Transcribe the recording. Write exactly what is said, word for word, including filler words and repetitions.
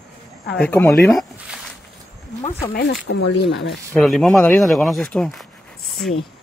A ver, ¿Es como lima? Más o menos como lima, a ver. Pero limón mandarina le conoces tú. Sí.